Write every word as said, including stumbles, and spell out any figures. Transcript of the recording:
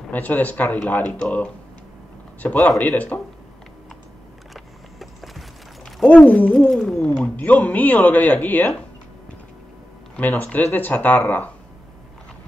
Me ha hecho descarrilar y todo. ¿Se puede abrir esto? ¡Uh! ¡Uh! Dios mío lo que hay aquí, ¿eh? Menos tres de chatarra.